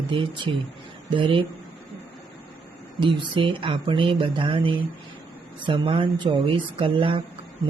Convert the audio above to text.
વધે છે. દરેક દિવસે આપણે બધાને સમાન 24 કલાક.